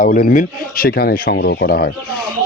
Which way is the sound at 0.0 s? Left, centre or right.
Left.